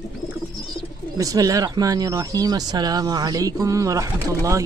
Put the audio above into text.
बिस्मिल्लाहिर्रहमानिर्रहीम। अस्सलामु अलैकुम वरहमतुल्लाहि।